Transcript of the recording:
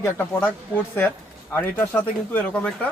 একটা প্রোডাক্ট কোর্সের। আর এটার সাথে কিন্তু এরকম একটা।